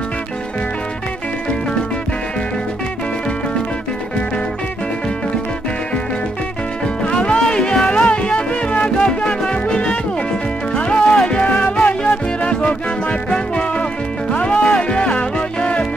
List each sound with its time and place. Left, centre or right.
7.1 s music: centre
8.1 s music: left